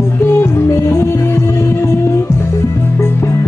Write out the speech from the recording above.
Kene.